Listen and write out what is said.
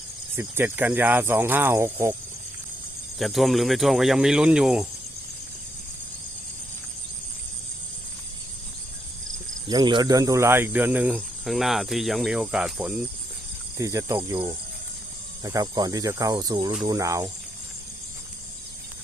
17 กันยา 2566 จะท่วมหรือไม่ท่วมก็ยังมีลุ้นอยู่ ยังเหลือเดือนตุลาอีกเดือนหนึ่งข้างหน้าที่ยังมีโอกาสฝน ที่จะตกอยู่ นะครับ ก่อนที่จะเข้าสู่ฤดูหนาว